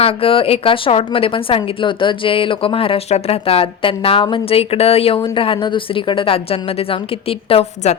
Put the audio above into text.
मागं एका शॉर्टमध्ये पण सांगितलं होतं, जे लोक महाराष्ट्रात राहतात त्यांना म्हणजे इकडं येऊन राहणं दुसरीकडं राज्यांमध्ये जाऊन किती टफ जातं.